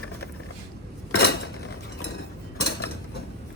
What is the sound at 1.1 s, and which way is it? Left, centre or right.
Cutlery, left.